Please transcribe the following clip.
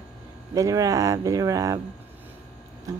Belly rub, belly rub. Ang